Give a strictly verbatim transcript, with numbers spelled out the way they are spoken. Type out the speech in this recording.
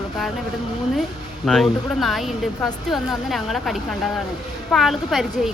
കാരണം ഇവിടെ മൂന്ന് റോട്ടിൽ കൂടെ നായി ഉണ്ട്. ഫസ്റ്റ് വന്ന് അന്ന് ഞങ്ങളെ കടിക്കേണ്ടതാണ്. അപ്പോൾ ആൾക്ക് പരിചയം.